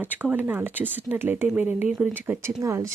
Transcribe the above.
మార్చుకోవాలని ఆలోచిస్తున్నట్లయితే మీ నిర్ణయం గురించి ఖచ్చితంగా.